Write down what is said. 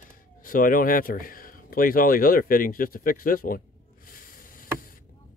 So I don't have to replace all these other fittings just to fix this one.